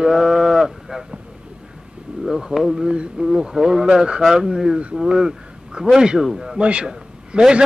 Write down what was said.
לכל אחד מישראל כמו שהוא. כמו שהוא.